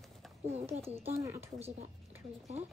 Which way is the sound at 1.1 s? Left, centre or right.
Centre.